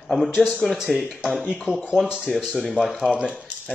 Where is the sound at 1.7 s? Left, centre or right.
Left.